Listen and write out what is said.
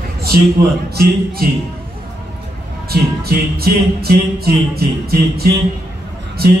Check one, C C C C C C C C C C C.